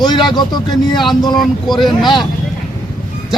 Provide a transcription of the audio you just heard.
বহিরাগতকে নিয়ে আন্দোলন করে না।